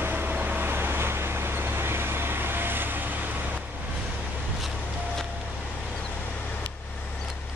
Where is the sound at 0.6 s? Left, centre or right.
Right.